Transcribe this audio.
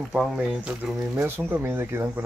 Pan meinta drumi mesun kaminda kinan ku.